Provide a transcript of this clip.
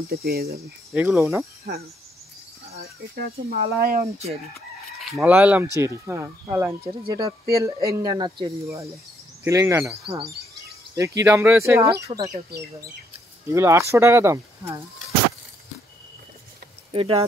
পেয়ে যাবে। এগুলোও না? হ্যাঁ। আর এটা হচ্ছে Malayan cherry. Malayalam cherry. হ্যাঁ, মালায়াম চেরি, যেটা তেলেঙ্গানা চেরি বলে। তেলেঙ্গানা। হ্যাঁ। এর কি দাম রয়েছে এগুলো? 800 টাকা পেয়ে যাবে। এগুলো 800 টাকা দাম। হ্যাঁ। এটা।